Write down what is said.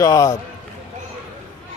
Job.